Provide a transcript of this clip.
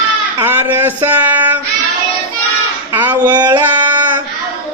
आरसा, आवळा.